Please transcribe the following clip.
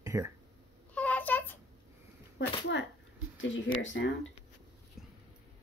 Here. What's what? Did you hear a sound?